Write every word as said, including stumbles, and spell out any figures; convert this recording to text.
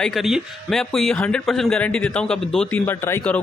करिए। मैं आपको ये hundred percent guarantee देता हूँ कि आप दो तीन बार ट्राई करो।